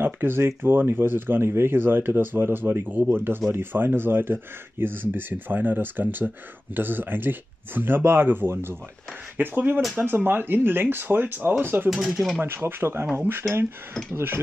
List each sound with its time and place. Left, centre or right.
0.0 s speech: right
9.4 s speech: right
11.9 s speech: centre
12.4 s speech: right